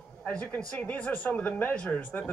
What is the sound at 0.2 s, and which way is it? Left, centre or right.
Speech, centre.